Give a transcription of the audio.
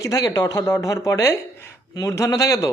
কি থাকে? ট ঠ ড ঢর পরে মূর্ধন্য থাকে তো।